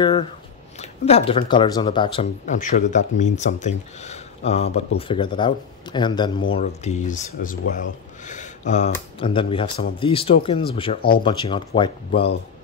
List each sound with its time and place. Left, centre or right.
0.0 s speech: centre
11.0 s speech: left
11.2 s speech: centre